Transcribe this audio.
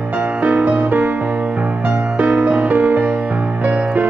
(no speech)